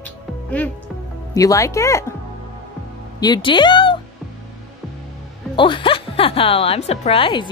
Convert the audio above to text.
You like it? You do? Wow, I'm surprised.